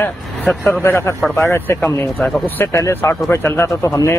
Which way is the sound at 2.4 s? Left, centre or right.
Left.